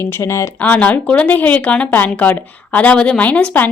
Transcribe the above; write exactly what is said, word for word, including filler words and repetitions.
ஆனால் குழந்தைகளுக்கான PAN card, அதாவது மைனர்ஸ் பான்.